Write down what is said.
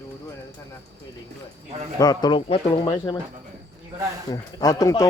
ดูด้วยนะทุกท่านนะช่วยลิงก์ด้วย ว่าตกลงไหมใช่ไหม เอาตรงๆ